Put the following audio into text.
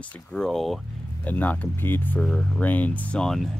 To grow and not compete for rain, sun,